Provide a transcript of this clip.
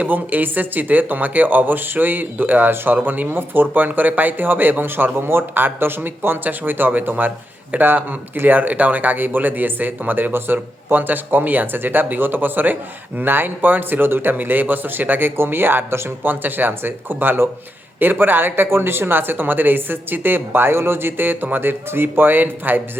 এবং এইচএসসিতে তোমাকে অবশ্যই সর্বনিম্ন 4 পয়েন্ট করে পাইতে হবে এবং সর্বমোট 8.50 হইতে হবে তোমার। এটা ক্লিয়ার, এটা অনেক আগেই বলে দিয়েছে। তোমাদের এবছর 50 কমিয়ে আনছে, যেটা বিগত বছরে 9 পয়েন্ট ছিল দুইটা মিলে, এবছর সেটাকে কমিয়ে 8.50-এ আনছে, খুব ভালো। এরপরে আরেকটা কন্ডিশন আছে, তোমাদের এইচএসসিতে বায়োলজিতে তোমাদের 3.50।